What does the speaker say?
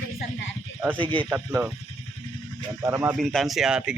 100 din. Ah, sige, tatlo. Yan, para mabintahan si ate.